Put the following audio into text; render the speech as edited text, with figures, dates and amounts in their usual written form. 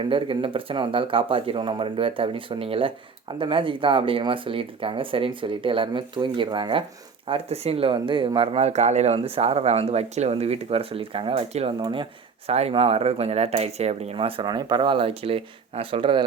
ரெண்டு பேருக்கு என்ன பிரச்சனை வந்தாலும் காப்பாற்றிடுவோம் நம்ம ரெண்டு பேர்த்த அப்படின்னு சொன்னீங்கல்ல, அந்த மேஜிக் தான் அப்படிங்கிற மாதிரி சொல்லிகிட்டு இருக்காங்க. சரின்னு சொல்லிட்டு எல்லாருமே தூங்கிடுறாங்க. அடுத்த சீனில் வந்து மறுநாள் காலையில் வந்து சாரதா வந்து வக்கீலை வந்து வீட்டுக்கு வர சொல்லியிருக்காங்க. வக்கீல் வந்தோடனே சாரிம்மா வர்றது கொஞ்சம் லேட் ஆயிடுச்சு அப்படிங்கிற மாதிரி சொன்னோடனே, பரவாயில்ல வக்கீல், நான் சொல்கிறத.